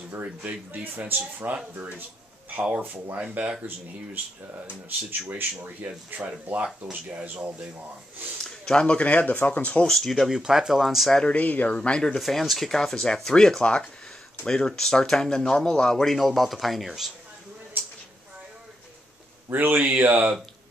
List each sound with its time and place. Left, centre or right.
0.1 s speech: right
2.7 s speech: right
8.5 s speech: centre
9.8 s speech: centre
10.3 s speech: centre
11.1 s speech: centre
12.2 s speech: centre
19.5 s speech: right